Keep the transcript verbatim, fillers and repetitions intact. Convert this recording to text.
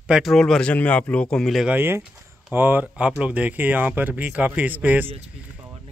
Petrol version में आप लोगों को मिलेगा ये। और आप लोग देखिए यहाँ पर भी काफ़ी स्पेस।